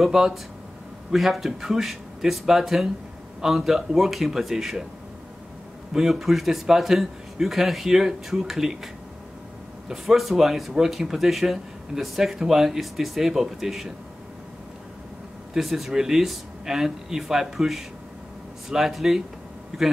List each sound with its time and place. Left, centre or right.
0.0 s speech: centre
5.9 s speech: centre
15.5 s speech: centre